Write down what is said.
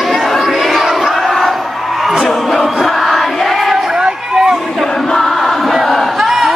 Don't go crying. Right there with your mama.